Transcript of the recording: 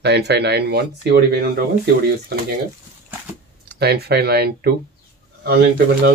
9591. COD வேணுன்றவங்க COD use பண்ணிக்கோங்க. 9592. Online பேமெண்ட்னாலும்.